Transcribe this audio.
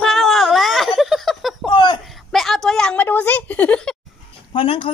ข้าวออกแล้ว โอ้ย ไปเอาตัวอย่างมาดูสิ เพราะนั้นเขา